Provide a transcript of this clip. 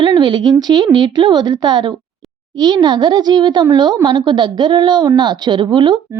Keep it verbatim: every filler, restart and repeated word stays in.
వెలిగించి నీటిలో వదులుతారు. ఈ నగర జీవితంలో మనకు దగ్గరలో ఉన్న చెరువులు.